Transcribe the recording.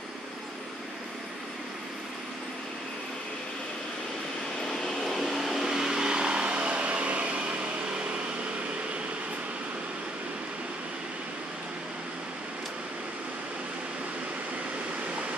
(no speech)